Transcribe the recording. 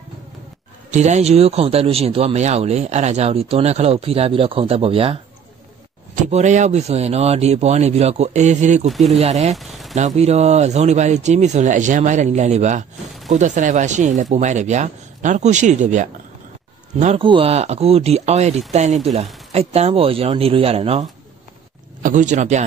ဒီတိုင်းရိုးရိုးခုန်တက်လို့ရှိရင် သူကမရဘူးလေ။အဲ့ဒါကြောင့်ဒီသွန်းတဲ့ခလုတ်ဖိထားပြီးတော့ခုန်တက်ပေါ့ဗျာ။ဒီပေါ်ထဲရောက်ပြီဆိုရင်တော့ဒီအပေါ်ကနေပြီးတော့ကိုအေးဆေးလေးကိုပစ်လို့ရတယ်နောက်ပြီးတော့ဇုံတွေပါလေးကျင်းပြီဆိုရင်လည်းအရမ်းမိုက်တဲ့နည်းလမ်းလေးပါ။ကိုတော့စနိုက်ပါရှိရင်လည်းပိုမိုက်တယ်ဗျာ။နောက်တစ်ခုရှိတယ်ဗျ။နောက်တစ်ခုကအခုဒီအောက်ရဲ့ဒီတန်းလေးတွေ့လား။အဲ့တန်းပေါ်ကျွန်တော်နေလို့ရတယ်နော်။အခုကျွန်တော်ပြ။